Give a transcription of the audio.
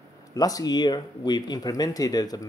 Last year, we've implemented the